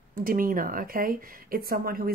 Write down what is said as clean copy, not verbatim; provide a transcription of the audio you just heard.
demeanor, okay? It's someone who